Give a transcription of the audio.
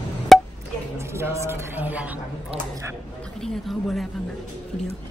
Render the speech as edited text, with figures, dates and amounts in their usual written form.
Guys, kita ada di dalam. Tapi ini nggak tahu boleh apa nggak video.